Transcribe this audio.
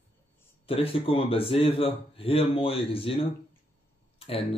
Terechtgekomen bij 7 heel mooie gezinnen. En